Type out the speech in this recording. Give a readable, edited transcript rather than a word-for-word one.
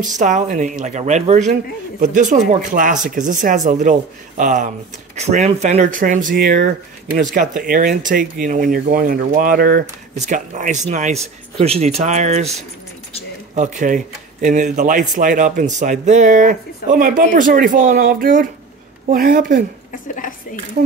Style in like a red version, but this one's more classic because this has a little trim, fender trims here. You know, it's got the air intake, you know, when you're going underwater. It's got nice, nice cushiony tires. Okay, and the lights light up inside there. Oh, my bumper's already falling off, dude. What happened? That's what I've seen. Oh.